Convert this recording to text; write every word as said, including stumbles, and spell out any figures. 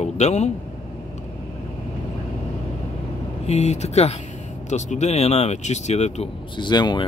Отделно. И така, та студения най-ме чистия, дето си вземам.